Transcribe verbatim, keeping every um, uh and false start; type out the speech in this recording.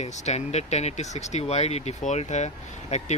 Standard ten eighty sixty wide, ये default है। Active.